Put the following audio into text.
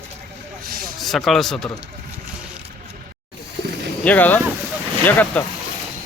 सकाळ सत्र. 1071.